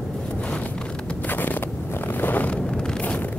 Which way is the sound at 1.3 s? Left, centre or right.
Left.